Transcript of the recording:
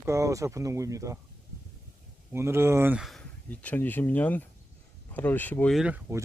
어설픈 농부입니다. 오늘은 2020년 8월 15일 오전.